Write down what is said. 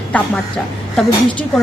তাপমাত্রা। তবে বৃষ্টির কোনো